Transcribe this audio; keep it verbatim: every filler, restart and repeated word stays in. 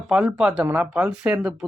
பல் பார்த்தோம்னா பல் சேர்ந்து.